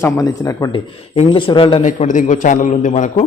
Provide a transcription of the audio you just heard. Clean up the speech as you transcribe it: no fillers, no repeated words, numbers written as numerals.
సంబంధించినటువంటి English world అనేటువంటిది ఇంకో ఛానల్ ఉంది మనకు.